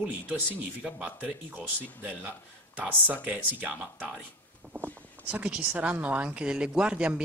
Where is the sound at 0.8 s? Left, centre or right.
Centre.